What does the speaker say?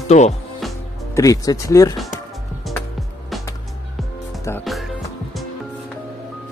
130 лир. Так.